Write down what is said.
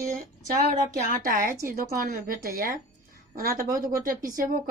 चाउरके आटा अछि, दोकानमे भेटैए। ओना तऽ बहुत गोटे पिसेबो।